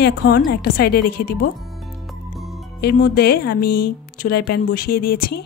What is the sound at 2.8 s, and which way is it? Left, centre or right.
Speech, left.